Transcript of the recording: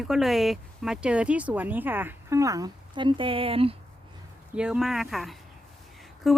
ก็เลยมาเจอที่สวนนี้ค่ะ ข้างหลังต้นแตน เยอะมากค่ะ คือ